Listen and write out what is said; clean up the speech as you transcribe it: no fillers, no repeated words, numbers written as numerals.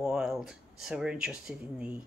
Wild. So we're interested in the